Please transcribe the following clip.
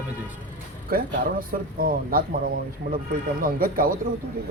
અમે જઈશું. કયા કારણોસર લાત મારવામાં આવી છે? મતલબ કોઈ તેમનો અંગત કાવતરો હતો કે?